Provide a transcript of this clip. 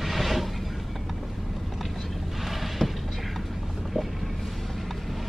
(no speech)